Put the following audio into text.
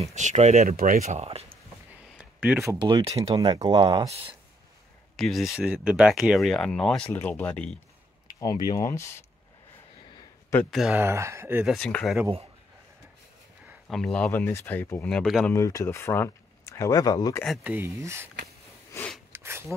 Straight out of Braveheart. Beautiful blue tint on that glass. Gives this the back area a nice little bloody ambiance. But yeah, that's incredible. I'm loving this, people. Now we're going to move to the front. However, look at these.